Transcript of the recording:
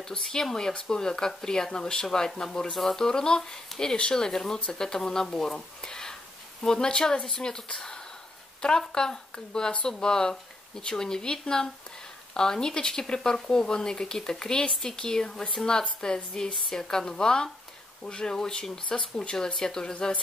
Эту схему я вспомнила, как приятно вышивать наборы Золотое руно, и решила вернуться к этому набору. Вот начало здесь у меня тут травка, как бы особо ничего не видно. Ниточки припаркованы, какие-то крестики. 18 здесь канва. Уже очень соскучилась я тоже за